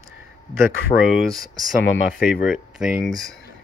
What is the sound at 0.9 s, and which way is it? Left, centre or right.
Speech, left.